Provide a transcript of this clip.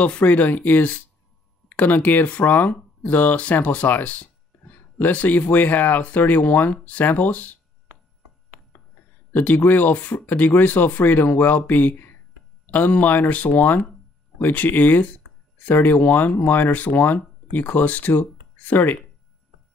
Of freedom is gonna get from the sample size. Let's say if we have 31 samples, the degrees of freedom will be n minus 1, which is 31 minus 1 equals to 30.